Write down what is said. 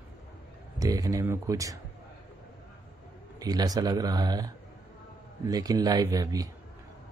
देखने में कुछ ढीला सा लग रहा है, लेकिन लाइव है अभी।